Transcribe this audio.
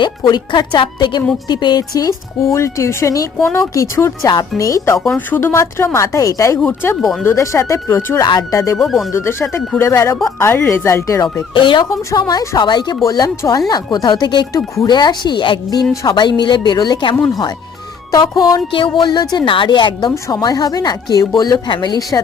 পরীক্ষার চাপ থেকে মুক্তি পেয়েছি, স্কুল টিউশনি কোনো কিছুর চাপ নেই। তখন শুধুমাত্র মাথায় এটাই ঘুরছে বন্ধুদের সাথে প্রচুর আড্ডা দেবো, বন্ধুদের সাথে ঘুরে বেড়াবো আর রেজাল্টের অপেক্ষা। এইরকম সময় সবাইকে বললাম চল না কোথাও থেকে একটু ঘুরে আসি, একদিন সবাই মিলে বেরোলে কেমন হয়। তখন কেউ বলল যে না রে একদম সময় হবে না, কেউ বলল ফ্যামিলির সাথে।